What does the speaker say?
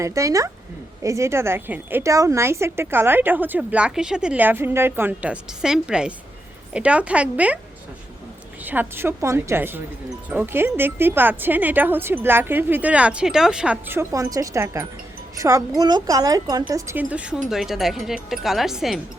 তাই না? এই যে এটা দেখেন, এটাও নাইস একটা কালার। এটা হচ্ছে ব্ল্যাকের সাথে lavender contrast, same price. এটাও থাকবে 750। ওকে, দেখতেই পাচ্ছেন এটা হচ্ছে ব্ল্যাকের ভিতরে আছে, এটাও 750 টাকা। সবগুলো কালার কন্ট্রাস্ট কিন্তু সুন্দর। এটা দেখেন, এটা একটা কালার সেম।